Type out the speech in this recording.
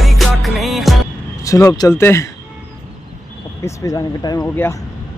चलो अब चलते हैं, ऑफिस पे जाने का टाइम हो गया।